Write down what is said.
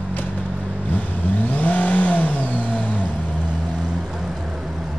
(no speech)